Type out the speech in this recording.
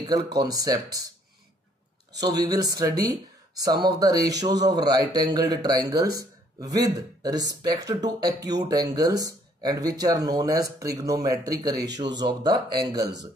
Concepts. So we will study some of the ratios of right angled triangles with respect to acute angles and which are known as trigonometric ratios of the angles.